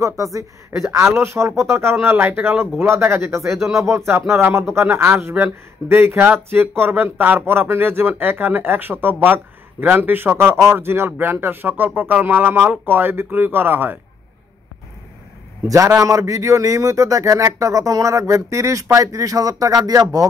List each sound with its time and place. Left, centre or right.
0.0 s speech: right
0.9 s speech: right
15.7 s speech: right